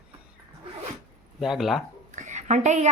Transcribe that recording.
బ్యాగ్లా? అంటే ఇక.